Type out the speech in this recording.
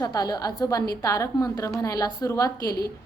आलं. आजोबांनी तारक मंत्र म्हणायला सुरुवात केली.